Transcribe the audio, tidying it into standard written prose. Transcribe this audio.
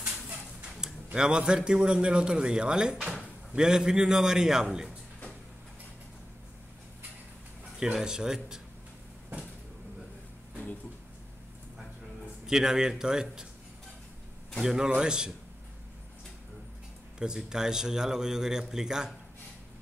Vamos a hacer tiburón del otro día, ¿vale? Voy a definir una variable. ¿Quién ha hecho esto? ¿Quién ha abierto esto? Yo no lo he hecho. Pero si está hecho ya lo que yo quería explicar.